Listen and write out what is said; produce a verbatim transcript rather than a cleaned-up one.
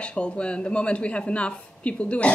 When the moment we have enough people doing.